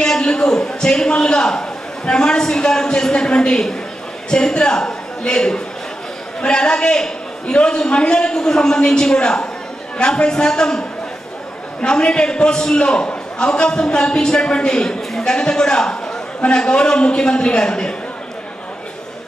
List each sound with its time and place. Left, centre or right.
0.0 s a man's voice: centre